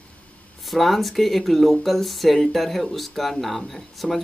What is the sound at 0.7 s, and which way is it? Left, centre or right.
Speech, centre.